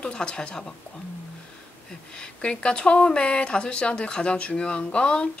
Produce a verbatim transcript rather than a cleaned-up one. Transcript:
다 잘 잡았고. 네. 그러니까 처음에 다슬 씨한테 가장 중요한 건.